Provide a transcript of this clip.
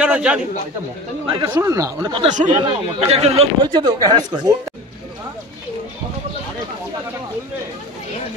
জানি না, এটা শুনুন না, ওনার কথা শুনুন। একজন লোক বলছে তো ওকে হ্যারাস করে।